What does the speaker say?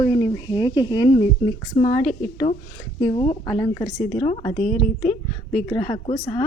ನೀವು ಹೇಗೆ ಏನು ಮಿಕ್ಸ್ ಮಾಡಿ ಇಟ್ಟು ನೀವು ಅಲಂಕರಿಸಿದ್ದೀರೋ ಅದೇ ರೀತಿ ವಿಗ್ರಹಕ್ಕೂ ಸಹ.